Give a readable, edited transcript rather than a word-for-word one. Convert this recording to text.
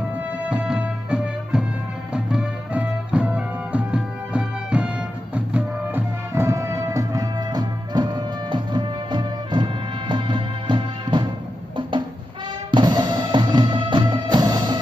(no speech)